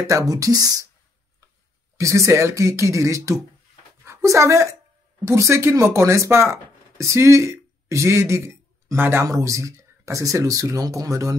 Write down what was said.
Aboutisse, puisque c'est elle qui dirige tout. Vous savez, pour ceux qui ne me connaissent pas, si j'ai dit Madame Rosie, parce que c'est le surnom qu'on me donne.